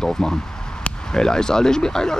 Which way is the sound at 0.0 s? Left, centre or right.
Centre.